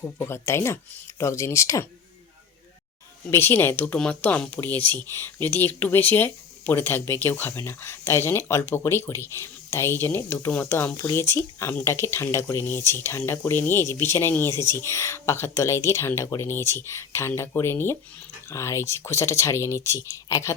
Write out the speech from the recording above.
উপকার, তাই না? টক জিনিসটা বেশি নয়, দুটো মাত্র আম পুড়িয়েছি। যদি একটু বেশি হয় পড়ে থাকবে, কেউ খাবে না, তাই জন্যে অল্প করেই করি। তাই এই জন্যে দুটো মতো আম পুড়িয়েছি। আমটাকে ঠান্ডা করে নিয়েছি। ঠান্ডা করে নিয়ে এই যে বিছানায় নিয়ে এসেছি, পাখার তলায় দিয়ে ঠান্ডা করে নিয়েছি। ঠান্ডা করে নিয়ে আর এই যে খোসাটা ছাড়িয়ে নিচ্ছি এক হাত।